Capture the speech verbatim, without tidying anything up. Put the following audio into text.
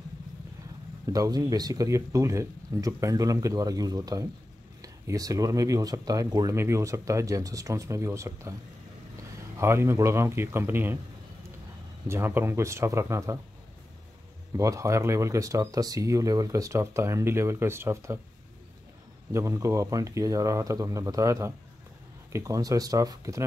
Dowsing basically एक tool है जो पेंडुलम के द्वारा यूज़ होता है। ये सिल्वर में भी हो सकता है, गोल्ड में भी हो सकता है, जेम्स स्टोन्स में भी हो सकता है। हाल ही में गुड़गांव की एक कंपनी है जहां पर उनको स्टाफ रखना था। बहुत हायर लेवल का स्टाफ था, सी ई ओ लेवल का स्टाफ था, M D level का स्टाफ था। जब उनको अपॉइंट किया जा रहा था तो हमने बताया था कि कौन सा स्टाफ कितने।